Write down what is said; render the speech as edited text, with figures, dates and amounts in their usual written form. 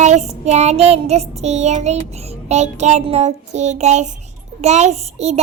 Guys, ഞാൻ എന്റെ steering വയ്ക്കാൻ നോക്കി ഗൈസ്. ഗൈസ്,.